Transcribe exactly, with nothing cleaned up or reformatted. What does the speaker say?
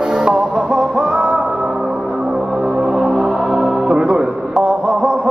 Dobra, dobra.